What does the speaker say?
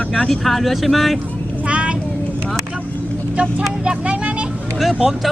งานที่ท่าเรือใช่ไหม ใช่ จบชั้นดับไหนมานี่ คือผมจะ